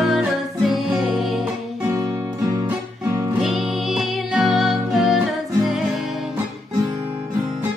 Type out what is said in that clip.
Lose. Nilongolose.